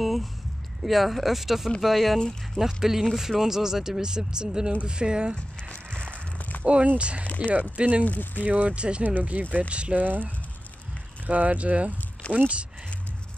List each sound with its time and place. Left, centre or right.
0.0 s a sound: centre
0.8 s speech: centre
2.6 s speech: centre
6.6 s speech: right
7.3 s speech: right
8.7 s speech: right
9.4 s speech: right
10.0 s speech: right
11.2 s speech: right